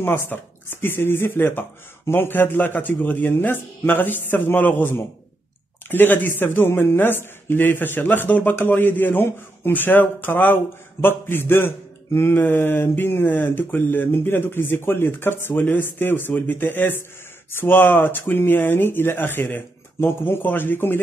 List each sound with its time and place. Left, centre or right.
0.0 s speech: left